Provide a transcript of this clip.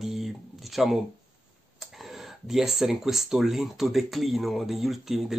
Diciamo, di essere in questo lento declino delle